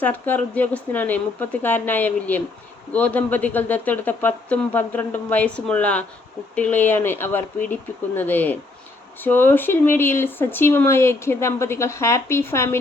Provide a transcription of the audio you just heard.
സർക്കാർ ഉദ്യോഗസ്ഥനാണ് 30-കാരനായ William. Go ദമ്പതികൾ ദത്തെടുത്ത 10ഉം 12ഉം വയസ്സുമുള്ള കുട്ടികളെയാണ് അവർ പീഡിപ്പിക്കുന്നത്. സോഷ്യൽ മീഡിയയിൽ സജീവമായ ഗേ ദമ്പതികൾ ഹാപ്പി ഫാമിലി.